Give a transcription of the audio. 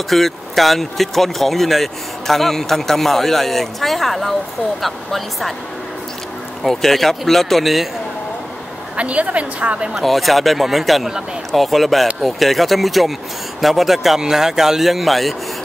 คือการคิดค้นของอยู่ในทางมหาวิทยาลัยเอง ใช่ค่ะ เรา co กับบริษัท โอเคครับ แล้วตัวนี้ อันนี้ก็จะเป็นชาใบหม่อน อ๋อชาใบหม่อนเหมือนกัน คนละแบบ อ๋อคนละแบบโอเคครับท่านผู้ชมนวัตกรรมนะฮะการเลี้ยงไหม